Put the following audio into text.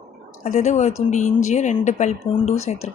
அதாவது ஒரு துண்டு இஞ்சியும் 2 பல் பூண்டும் சேர்த்துருக்கோம்.